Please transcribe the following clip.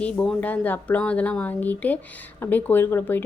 போண்டா, இந்த அப்பளம் அதெல்லாம் வாங்கிட்டு அப்படியே கோயிலுக்குள்ளே போயிட்டு.